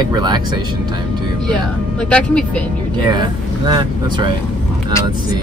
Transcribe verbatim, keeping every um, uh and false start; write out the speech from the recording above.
Like relaxation time too. But. Yeah, like that can be fit in your day. Yeah, nah, that's right. Uh, let's see.